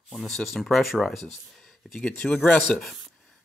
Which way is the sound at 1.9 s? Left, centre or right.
Centre.